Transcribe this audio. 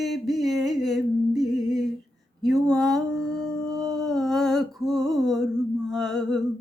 Bin bir yuva kurmam.